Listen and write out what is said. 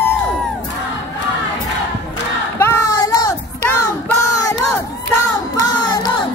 Pilot! Scam pilot! Scam pilot!